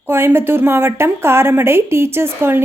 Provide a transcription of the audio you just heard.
கோயம்புத்தூர் மாவட்டம் Karamadai teachers colony.